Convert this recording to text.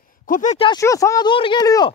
Köpek yaşıyor, sana doğru geliyor.